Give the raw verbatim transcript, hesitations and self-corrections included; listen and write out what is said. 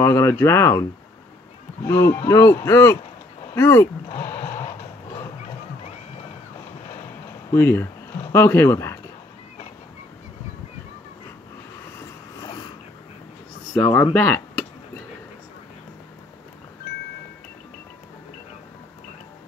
I'm gonna drown. No, no, no, no. Wait here. Okay, we're back. So I'm back.